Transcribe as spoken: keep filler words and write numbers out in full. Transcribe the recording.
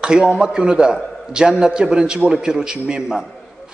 Qiyomat kunida jannatga birinchi bo'lib kiruvchi menman.